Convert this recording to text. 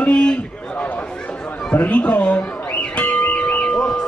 První kolo.